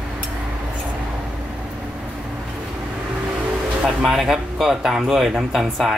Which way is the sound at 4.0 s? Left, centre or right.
Centre.